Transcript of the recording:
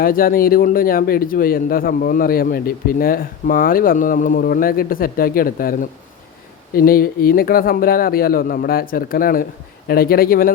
ആ നീര് കൊണ്ട് ഞാൻ പേടിച്ചു പോയി, എന്താ സംഭവം എന്നറിയാൻ വേണ്ടി. പിന്നെ മാറി വന്നു, നമ്മൾ മുറിവെണ്ണയൊക്കെ ഇട്ട് സെറ്റാക്കി എടുത്തായിരുന്നു. പിന്നെ ഈ നിൽക്കണ സംഭരാൻ അറിയാലോ, നമ്മുടെ ചെറുക്കനാണ്. ഇടയ്ക്കിടയ്ക്ക് ഇവനെ.